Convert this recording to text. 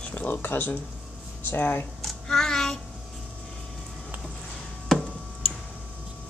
It's my little cousin. Say hi. Hi.